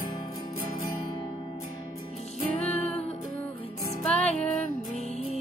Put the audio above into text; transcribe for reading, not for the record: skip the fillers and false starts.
You inspire me.